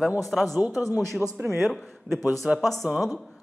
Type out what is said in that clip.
Vai mostrar as outras mochilas primeiro, depois você vai passando.